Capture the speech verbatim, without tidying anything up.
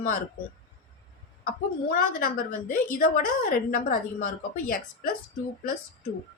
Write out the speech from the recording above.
இருக்கும். அப்போ மூணாவது நம்பர் வந்து இதை விட ரெண்டு நம்பர் அதிகமாக இருக்கும். அப்போ x plus two plus two.